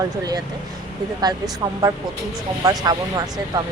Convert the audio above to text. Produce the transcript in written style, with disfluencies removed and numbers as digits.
ঝলিয়াতে। কিন্তু কালকে সোমবার, প্রথম সোমবার শ্রাবণ মাসে, তো আমি।